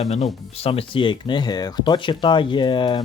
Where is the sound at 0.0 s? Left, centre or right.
Left.